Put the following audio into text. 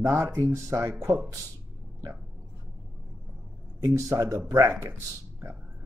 Not inside quotes, yeah. Inside the brackets. Yeah.